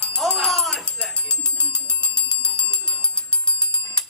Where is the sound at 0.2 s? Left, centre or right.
Centre.